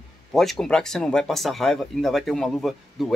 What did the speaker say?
Pode comprar que você não vai passar raiva e ainda vai ter uma luva do